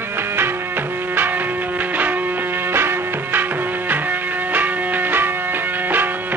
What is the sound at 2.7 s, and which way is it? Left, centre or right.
Music, right.